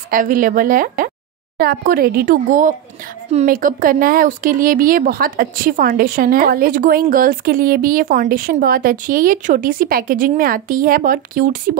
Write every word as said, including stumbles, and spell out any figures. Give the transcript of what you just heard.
Available है। आपको ready to go makeup करना है उसके लिए भी ये बहुत अच्छी फाउंडेशन है। College going girls के लिए भी ये फाउंडेशन बहुत अच्छी है। ये छोटी सी पैकेजिंग में आती है, बहुत क्यूट सी।